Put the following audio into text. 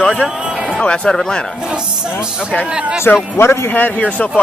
Georgia? Oh, outside of Atlanta. Okay. So what have you had here so far?